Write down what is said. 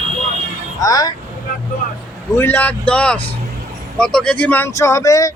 হ্যাঁ, 2,10,000। কত কেজি মাংস হবে?